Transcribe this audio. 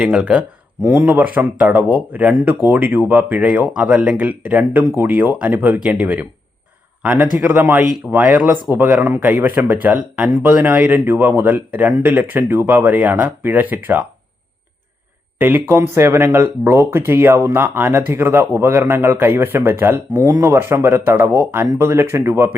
ങ്ങൾക്ക് 3 വർഷം തടവോ 2 കോടി രൂപ പിഴയോ അതല്ലെങ്കിൽ രണ്ടും കൂടിയോ അനുഭവിക്കേണ്ടി വരും. അനധികൃതമായി വയർലെസ് ഉപകരണം കൈവശം വെച്ചാൽ 50,000 രൂപ മുതൽ 2 ലക്ഷം രൂപ വരെയാണ് പിഴശിക്ഷ. ടെലികോം സേവനങ്ങൾ ബ്ലോക്ക് ചെയ്യാവുന്ന അനധികൃത ഉപകരണങ്ങൾ കൈവശം വെച്ചാൽ 3 വർഷം വരെ തടവോ 50 ലക്ഷം രൂപ.